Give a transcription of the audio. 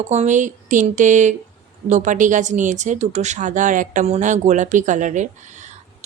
এরকমই তিনটে দোপাটি গাছ নিয়েছে, দুটো সাদা আর একটা মনে হয় গোলাপি কালারের।